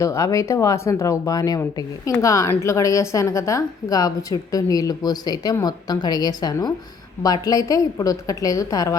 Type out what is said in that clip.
అవైతే వాసన రావు, బాగానే ఉంటాయి. ఇంకా అంట్లు కడిగేసాను కదా, గాబు చుట్టూ నీళ్లు పోసి అయితే మొత్తం కడిగేసాను. బట్టలు అయితే ఇప్పుడు ఉతకట్లేదు, తర్వాత.